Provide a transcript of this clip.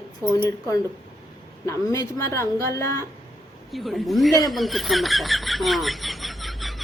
Phone ಹಿಡ್ಕೊಂಡು. ನಮ್ಮ ಯಜಮಾನ್ರು ಹಂಗಲ್ಲ, ಮುಂದೆನೇ ಬಂದು ಕುತ್ಕೊಂಡ್ಬಿಡ್ತಾರೆ. ಹಾಂ.